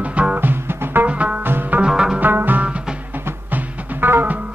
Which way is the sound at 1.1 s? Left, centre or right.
Right.